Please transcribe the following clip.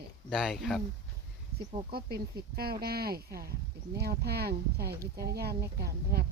ได้ครับ 16ก็เป็น19ได้ค่ะ เป็นแนวทางใช้วิจารณญาณในการรับ